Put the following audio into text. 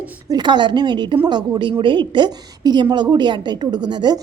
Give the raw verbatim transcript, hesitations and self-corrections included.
ഒരു കളറിന് വേണ്ടിയിട്ട് മുളക് പൊടിയും കൂടി ഇട്ട്, പിരിയമുളക് പൊടിയാണ് ഇട്ട് കൊടുക്കുന്നത്.